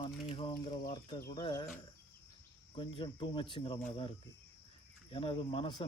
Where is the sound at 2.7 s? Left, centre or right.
Centre.